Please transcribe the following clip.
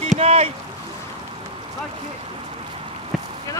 Nate. Like it.